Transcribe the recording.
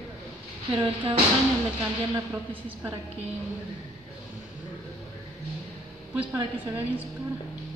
Pero él cada 2 años le cambian la prótesis para que se vea bien su cara.